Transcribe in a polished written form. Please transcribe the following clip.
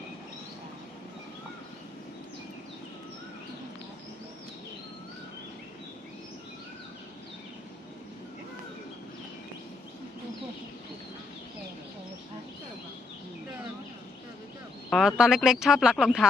อ๋อตอนเล็กๆ ชอบลักรองเท้า